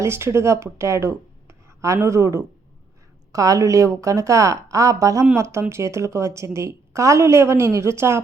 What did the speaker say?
బలిష్ఠుడుగా పుట్టాడు అనూరుడు. కాళ్ళు లేవు కనుక ఆ బలం మొత్తం చేతులకు వచ్చింది. కాళ్ళు లేవని నిరుత్సాహ.